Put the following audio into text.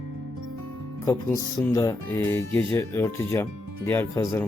Kapısını da gece örteceğim. Diğer kazlarım.